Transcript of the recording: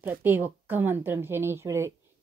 ప్రతి ఒక్క మంత్రం శనీశ్వరుడి.